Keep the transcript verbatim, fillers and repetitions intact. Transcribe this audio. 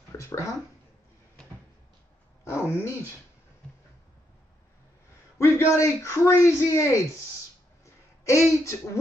Chris Brown. Oh, neat. We've got a Crazy Eights. Eight.